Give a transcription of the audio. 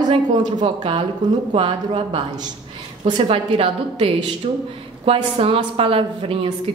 Encontro vocálico no quadro abaixo. Você vai tirar do texto quais são as palavrinhas que